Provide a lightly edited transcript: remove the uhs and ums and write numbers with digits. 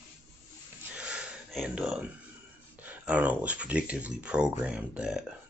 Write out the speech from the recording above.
And I don't know, it was predictively programmed that